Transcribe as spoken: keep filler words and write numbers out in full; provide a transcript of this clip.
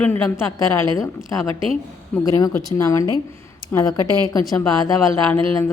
ఉండడంతో అక్క రాలేదు కాబట్టి ముగ్గురేమో కూర్చున్నామండి. అదొకటే కొంచెం బాధ, వాళ్ళు రాలేనందుకు.